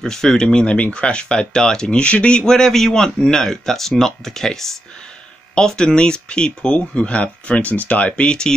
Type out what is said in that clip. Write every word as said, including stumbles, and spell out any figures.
Food and mean they've been crash fad dieting. You should eat whatever you want. No, that's not the case. Often these people who have, for instance, diabetes,